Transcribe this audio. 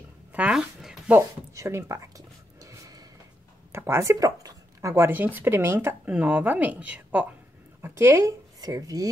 tá? Bom, deixa eu limpar aqui. Tá quase pronto. Agora, a gente experimenta novamente, ó, ok? Serviu.